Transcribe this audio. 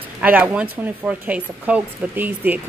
I got 124 case of Cokes, but these did come.